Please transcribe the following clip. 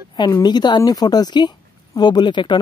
And మిగతా అన్ని ఫొటోస్కి వోబుల్ effect.